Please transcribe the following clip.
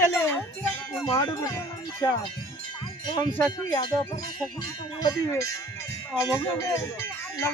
ಮಾಡುಬಿಟ್ಟ ಅಂಶ ಓಂ ಶಕ್ತಿ ಯಾವ್ದೋ ಪರಾಶಕ್ತಿ ಅಂತ ಓದಿವಿ. ಆ ಮಗುಗೆ.